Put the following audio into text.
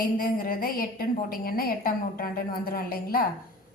5ங்கிறத 8ன்னு போட்டிங்கன்னா 8ஆம் நூற்றாண்டுன்னு வந்துடும் இல்லைங்களா?